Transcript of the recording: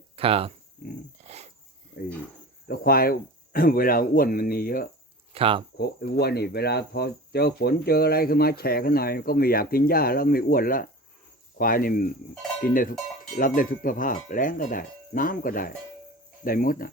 ครับ ไอ้แล้วควาย เวลาอ้วนมันมีเยอะ ครับ โคไอ้วัวนี่ เวลาพอเจอฝนเจออะไรขึ้นมาแฉะขึ้นหน่อยก็ไม่อยากกินหญ้าแล้วไม่อ้วนละควายนี่กินได้ทุกรับได้ทุกสภาพแล้งก็ได้ น้ำก็ได้ ได้หมดอ่ะ